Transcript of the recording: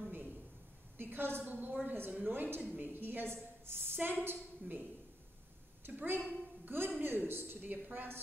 Me, because the Lord has anointed me. He has sent me to bring good news to the oppressed.